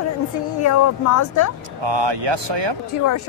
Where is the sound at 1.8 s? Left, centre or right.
Right.